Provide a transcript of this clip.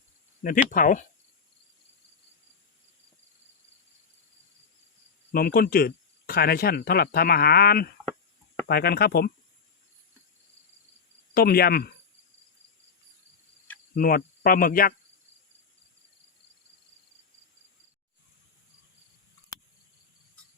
น้ำพริกเผา นมข้นจืดคาร์เนชั่นสำหรับทำอาหาร ไปกันครับผม ต้มยำ หนวดปลาหมึกยักษ์